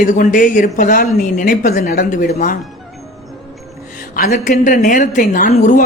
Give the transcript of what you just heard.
செய்து கொண்டே இருப்பதால் நீ நினைப்பது நடந்து விடுமா? அதற்கென்ற நேரத்தை நான் உருவாக்க.